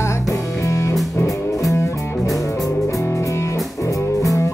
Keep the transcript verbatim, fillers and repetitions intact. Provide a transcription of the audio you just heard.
Like me.